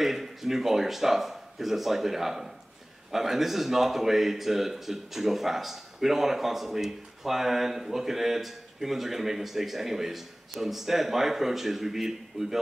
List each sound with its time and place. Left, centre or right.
0.0 s speech: centre